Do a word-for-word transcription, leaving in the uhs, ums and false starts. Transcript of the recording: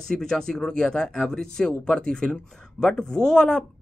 अस्सी पचासी करोड़ किया था, एवरेज से ऊपर थी फिल्म। बट वो वाला।